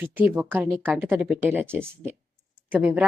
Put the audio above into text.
ప్రతి ఒక్కరిని కంటతడి పెట్టేలా చేసింది. ఇక వివరాలు.